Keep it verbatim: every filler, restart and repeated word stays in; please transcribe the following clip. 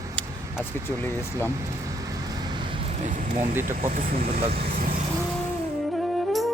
আজকে চলে এসলাম। এই মন্দিরটা কত সুন্দর লাগছে।